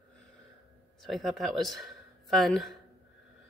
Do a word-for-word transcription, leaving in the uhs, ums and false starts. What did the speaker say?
So I thought that was fun.